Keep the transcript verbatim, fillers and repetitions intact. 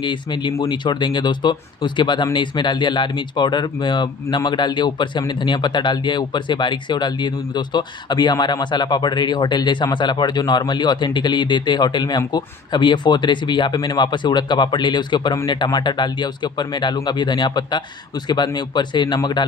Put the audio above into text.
इसमें नींबू निचोड़ देंगे दोस्तों। उसके बाद हमने इसमें डाल दिया लाल मिर्च पाउडर, नमक डाल दिया, ऊपर से हमने धनिया पत्ता डाल दिया, ऊपर से बारीक सेव डाल दिए दोस्तों। अभी हमारा मसाला पापड़ रेडी, होटल जैसा मसाला पापड़ जो नॉर्मली ऑथेंटिकली देते हैं होटल में हमको। अभी ये फोर्थ रेसिपी, यहाँ पे मैंने वापस से उड़द का पापड़ ले लिया, उसके ऊपर हमने टमाटर डाल दिया, उसके ऊपर मैं डालूंगा अभी धनिया पत्ता, उसके बाद मैं ऊपर से नमक डाल।